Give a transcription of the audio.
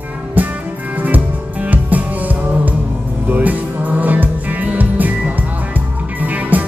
São dois pães, um.